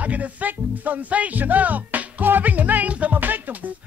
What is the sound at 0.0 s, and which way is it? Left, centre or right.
Music, right.